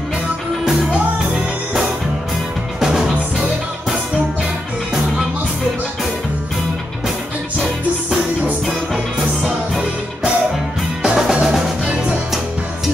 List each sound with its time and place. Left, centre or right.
1.3 s music: centre
8.9 s music: centre